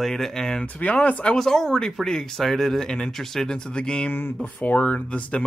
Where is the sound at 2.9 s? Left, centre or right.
Centre.